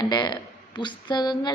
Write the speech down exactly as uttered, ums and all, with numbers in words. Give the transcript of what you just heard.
എന്റെ പുസ്തകങ്ങൾ.